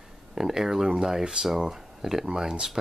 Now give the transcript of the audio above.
An heirloom knife, so I didn't mind spending.